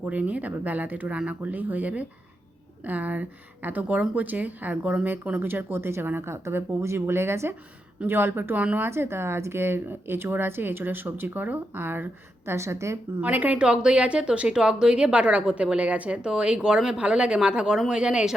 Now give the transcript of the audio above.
করে নিয়ে তারপর বেলাতে একটু রান্না করলেই হয়ে যাবে। আর এত গরম পড়ছে, আর গরমে কোনো কিছু আর করতে চাবে না। তবে প্রভুজি বলে গেছে যে অল্প একটু অন্ন আছে, তা আজকে এঁচোড় আছে, এঁচোড়ের সবজি করো, আর তার সাথে অনেকখানি টক দই আছে, তো সেই টক দই দিয়ে বাটোরা করতে বলে গেছে। তো এই গরমে ভালো লাগে, মাথা গরম হয়ে যায় না। এইসব।